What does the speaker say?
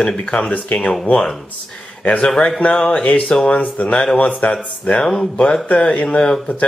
Going to become this King of Wands. As of right now, Ace of Wands, the Knight of Wands, that's them. But in the